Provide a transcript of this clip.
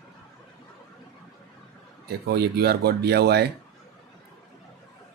देखो ये QR code दिया हुआ है।